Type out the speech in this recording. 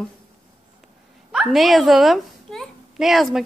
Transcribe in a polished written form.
Ne yazalım? Ne? Ne yazmak?